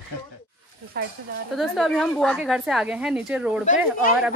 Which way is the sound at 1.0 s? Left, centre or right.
Right.